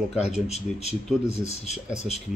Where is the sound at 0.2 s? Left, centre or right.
Left.